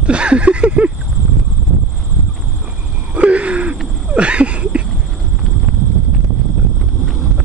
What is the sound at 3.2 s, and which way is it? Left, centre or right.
Wheeze, right.